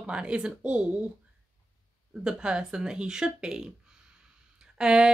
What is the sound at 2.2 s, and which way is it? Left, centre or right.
Speech, centre.